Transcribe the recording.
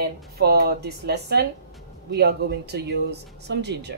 And for this lesson, we are going to use some ginger.